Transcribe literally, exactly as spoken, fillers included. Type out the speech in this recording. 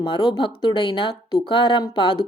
మరో భక్తుడైన తుకారాం పాదు.